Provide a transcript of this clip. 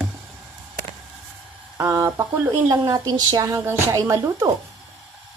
Pakuluin lang natin siya hanggang siya ay maluto.